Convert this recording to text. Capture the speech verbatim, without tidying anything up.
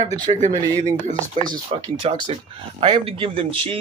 Have to trick them into eating because this place is fucking toxic. I have to give them cheese.